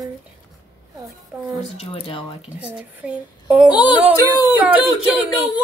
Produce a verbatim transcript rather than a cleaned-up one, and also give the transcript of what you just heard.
Alec Bohm. Where's Jo Adell? I can. Tyler Freeman. Oh, no, Oh, dude, you gotta be kidding dude, dude, me. No.